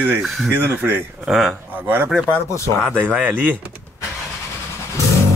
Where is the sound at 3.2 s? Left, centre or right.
Right.